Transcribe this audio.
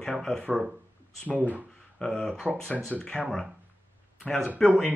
a small crop censored camera. It has a built-in